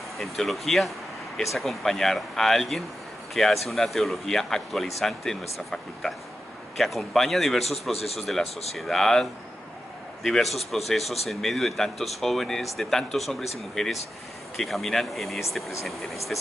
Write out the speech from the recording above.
En teología es acompañar a alguien que hace una teología actualizante en nuestra facultad, que acompaña diversos procesos de la sociedad, diversos procesos en medio de tantos jóvenes, de tantos hombres y mujeres que caminan en este presente, en este